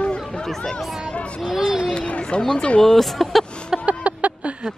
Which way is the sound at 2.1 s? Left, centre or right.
Left.